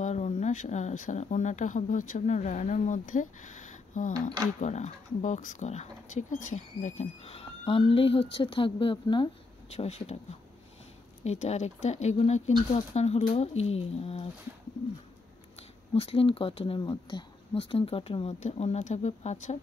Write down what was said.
ওড়নাটা হবে হচ্ছে আপনার রায়নের মধ্যে ই করা, বক্স করা, ঠিক আছে। দেখেন অনলি হচ্ছে থাকবে আপনার 600 টাকা। এটা আরেকটা, এগুনা কিন্তু আপনার হলো মুসলিন কটনের মধ্যে, মুসলিন কটনের মধ্যে ওড়না থাকবে 5 হাত।